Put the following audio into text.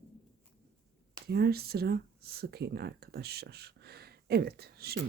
Diğer sıra sık iğne arkadaşlar. Evet, şimdi.